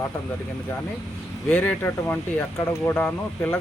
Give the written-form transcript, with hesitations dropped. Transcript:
రావటం జరిగింది. కానీ వేరేటటువంటి ఎక్కడ కూడాను పిల్ల.